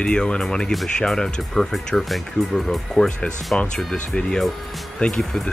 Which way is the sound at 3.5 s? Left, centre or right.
Left.